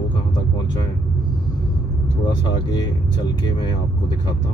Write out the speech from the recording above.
वो कहाँ तक पहुँचा है। थोड़ा सा आगे चल के मैं आपको दिखाता हूँ।